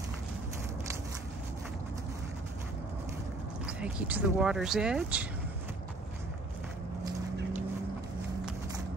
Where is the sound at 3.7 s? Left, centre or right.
Centre.